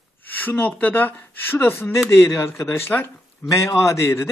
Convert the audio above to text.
Şu noktada şurası ne değeri arkadaşlar? MA değeri.